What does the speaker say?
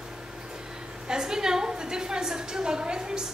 As we know, the difference of two logarithms